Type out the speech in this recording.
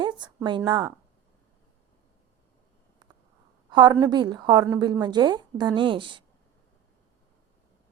मैना. Hornbill, hornbill म्हणजे धनेश.